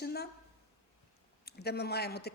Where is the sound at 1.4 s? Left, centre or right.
Left.